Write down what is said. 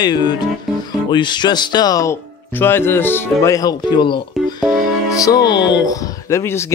Or you're stressed out, try this, it might help you a lot. So let me just get